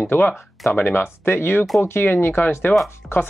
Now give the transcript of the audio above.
ントが貯まります。で、有効期限に関しては、加